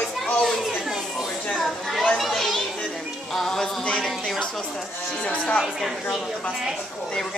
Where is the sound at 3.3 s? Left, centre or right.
Centre.